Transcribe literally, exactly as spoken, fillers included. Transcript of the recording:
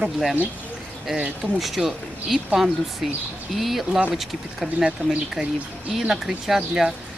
Проблеми, е, тому що і пандуси, і лавочки під кабінетами лікарів, і накриття для